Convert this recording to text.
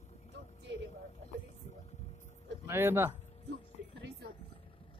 Дуб дерево грызет. Наверное, Дуб грызет.